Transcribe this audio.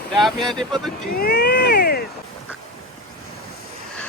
Dami natin pa.